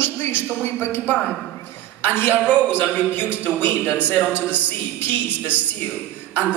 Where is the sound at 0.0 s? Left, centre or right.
Left.